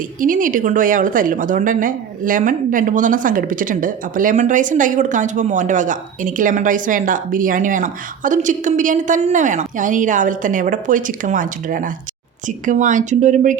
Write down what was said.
ഇനി നീട്ടിക്കൊണ്ടുപോയി അവൾ തല്ലും. അതുകൊണ്ട് തന്നെ ലെമൺ 2-3 എണ്ണം സംഘടിപ്പിച്ചിട്ടുണ്ട്. അപ്പോൾ ലെമൺ റൈസ് ഉണ്ടാക്കി കൊടുക്കാന്ന് വെച്ചപ്പോൾ മോന്റെ വക, എനിക്ക് ലെമൺ റൈസ് വേണ്ട, ബിരിയാണി വേണം, അതും ചിക്കൻ ബിരിയാണി തന്നെ വേണം. ഞാൻ ഈ രാവിലെ തന്നെ എവിടെ പോയി ചിക്കൻ വാങ്ങിച്ചിട്ട് വരാനാ? ചിക്കൻ വാങ്ങിച്ചുകൊണ്ട് വരുമ്പോഴേക്കും.